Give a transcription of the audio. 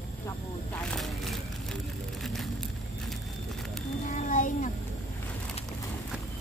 ចាប់ចៃ លេង។